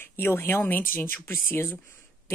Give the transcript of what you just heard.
E eu realmente, gente, eu preciso.